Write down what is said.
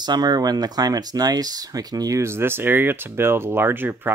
Summer, when the climate's nice, we can use this area to build larger